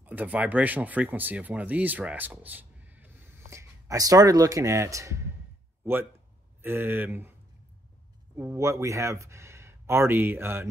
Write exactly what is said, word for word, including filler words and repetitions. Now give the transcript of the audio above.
The vibrational frequency of one of these rascals. I started looking at what, um, what we have already uh,